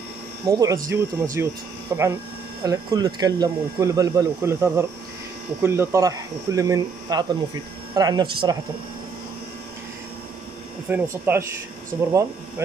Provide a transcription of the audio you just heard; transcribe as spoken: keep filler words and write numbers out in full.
موضوع الزيوت وما الزيوت، طبعا الكل تكلم والكل بلبل وكل ثرثر وكل طرح وكل من أعطى المفيد. أنا عن نفسي صراحة ألفين وستة عشر سوبربان.